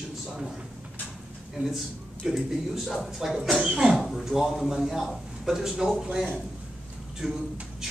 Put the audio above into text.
Sun Life. And it's going to be used up. It's like a bank account. We're drawing the money out. But there's no plan to